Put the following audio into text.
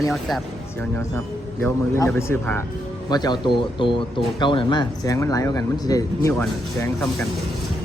เหนียวแซ่บ เสียวเหนียวซับเดี๋ยวมืออื่นจะไปซื้อผ้าว่าจะเอาโตเก่านั่นมาแสงมันไหลเอากันมันจะได้นิ้วอ่อนแสงซ้ำกัน